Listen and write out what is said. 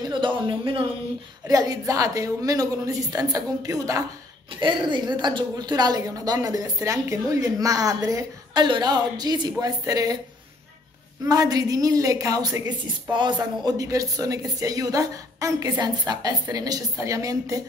Meno donne o meno non realizzate o meno con un'esistenza compiuta per il retaggio culturale che una donna deve essere anche moglie e madre. Allora oggi si può essere madri di mille cause che si sposano o di persone che si aiutano anche senza essere necessariamente.